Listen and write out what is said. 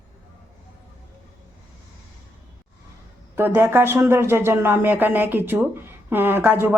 তো দেখার সৌন্দর্যের জন্য আমি এখানে কিছু কাজু।